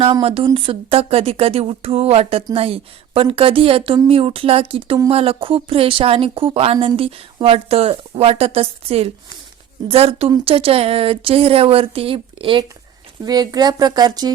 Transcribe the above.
मधून सुद्धा कधी कधी उठू वाटत नाही, पण कधी तुम्ही उठला की तुम्हाला खूप फ्रेश आणि खूप आनंदी वाटत असेल. जर तुमच्या चेहऱ्यावरती एक वेगळ्या प्रकारची.